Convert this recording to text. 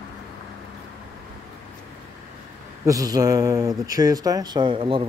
This is the Tuesday, so a lot of